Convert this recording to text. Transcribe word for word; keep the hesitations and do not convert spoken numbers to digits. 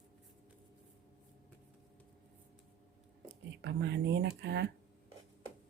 ประมาณนี้นะคะ